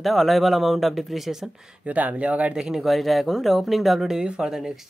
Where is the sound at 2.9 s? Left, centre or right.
Centre.